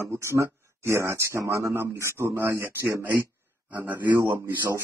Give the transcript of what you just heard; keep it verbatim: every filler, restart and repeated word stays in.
Manotrona dia rahantsika manana amin'ny fotoana hiatrehanay anareo amin'izao.